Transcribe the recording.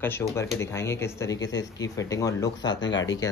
का शो करके दिखाएंगे किस तरीके से इसकी फिटिंग और लुक्स आते हैं गाड़ी के।